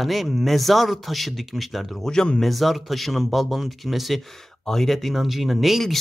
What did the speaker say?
Mezar taşı dikmişlerdir. Hocam mezar taşının Balban'ın dikilmesi ahiret inancıyla ne ilgisi?